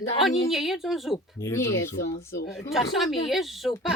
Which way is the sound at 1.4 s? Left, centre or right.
Centre.